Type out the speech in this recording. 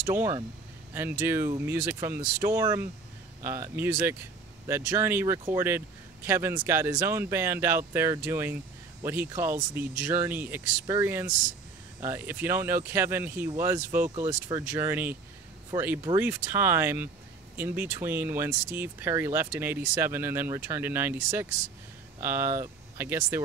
Storm and do music from the Storm, music that Journey recorded. Kevin's got his own band out there doing what he calls the Journey Experience. If you don't know Kevin, he was vocalist for Journey for a brief time in between when Steve Perry left in 87 and then returned in 96. I guess they were